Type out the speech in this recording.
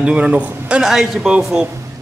Dan doen we er nog een eitje bovenop.